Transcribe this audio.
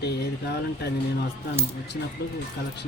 ఏది కావాలంటే అది నేను వస్తాను. వచ్చినప్పుడు కలెక్షన్.